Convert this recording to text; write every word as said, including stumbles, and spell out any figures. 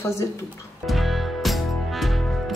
Fazer tudo.